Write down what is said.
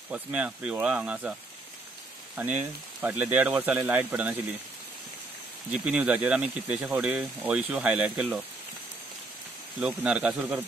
पसम्या प्रियोळा हांगा आसा आनी फाटले 1.5 वर्सां जालें लायट पडनाशिल्ली. GP न्यूजाचेर आमी कितलेशे फावटी हो इशू हायलायट केल्लो. लोक नरकासूर.